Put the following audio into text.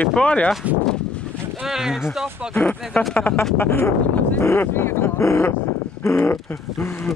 Paar, jah? Ei, stop, aga need.